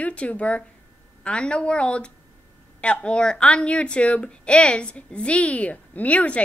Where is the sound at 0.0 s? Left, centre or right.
Left.